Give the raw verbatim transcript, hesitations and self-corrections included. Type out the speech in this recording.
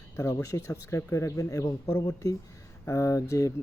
তারা অবশ্যই সাবস্ক্রাইব করে রাখবেন এবং পরবর্তী যে।